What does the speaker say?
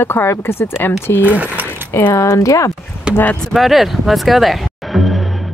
The car because it's empty, and yeah, that's about it. Let's go there.